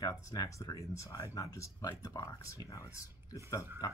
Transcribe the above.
Out the snacks that are inside, not just bite the box. You know, it's not